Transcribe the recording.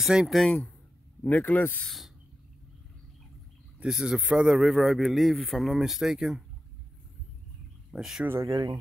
Same thing, Nicholas. This is a Feather River, I believe, if I'm not mistaken. My shoes are getting